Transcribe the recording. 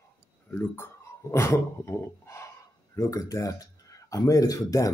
Look. Look at that. I made it for them.